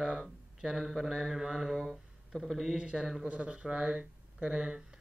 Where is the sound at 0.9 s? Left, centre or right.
Centre.